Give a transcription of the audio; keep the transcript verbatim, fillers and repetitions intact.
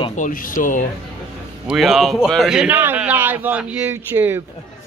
Polish, so We are very. You're now live on YouTube.